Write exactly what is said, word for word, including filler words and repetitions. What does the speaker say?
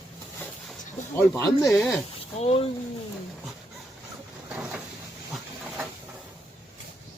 아이, 맞네. 어이구.